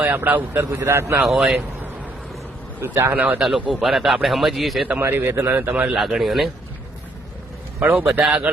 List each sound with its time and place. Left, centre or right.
0.0 s a man's voice: right
0.7 s a man's voice: right
1.2 s a man's voice: centre
2.8 s a man's voice: right
3.7 s a man's voice: centre
4.9 s a man's voice: right
6.0 s a man's voice: centre
7.9 s speech: centre